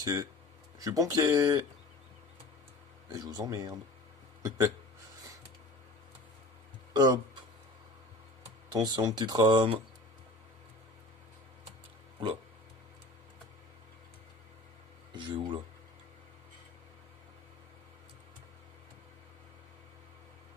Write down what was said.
Je suis pompier. Et je vous emmerde. Hop. Attention, petite rame. Oula. Je vais où là?